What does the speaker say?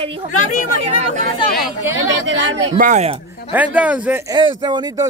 Lo abrimos y vemos quiénes somos. En vez de darme. Vaya, entonces, este bonito.